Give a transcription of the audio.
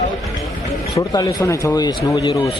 4726, 90.